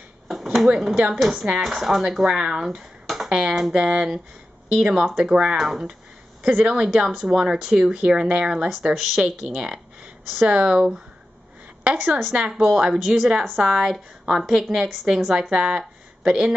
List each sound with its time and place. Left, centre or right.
0.3 s a sound: centre
0.7 s speech: centre
8.9 s a woman's voice: centre; by 12.1 s right
12.4 s speech: centre
13.4 s speech: centre